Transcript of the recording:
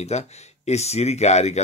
E si ricarica.